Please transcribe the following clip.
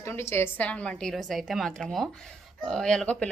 ఉండి చేస్తాను అనమాట ఈరోజు అయితే మాత్రము. ఎలాగో పిల్లలు.